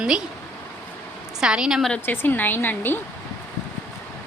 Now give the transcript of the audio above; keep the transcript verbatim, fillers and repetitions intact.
ఉంది. శారీ నెంబర్ వచ్చేసి నైన్ అండి.